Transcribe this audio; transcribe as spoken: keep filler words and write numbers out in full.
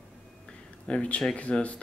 Let me check the.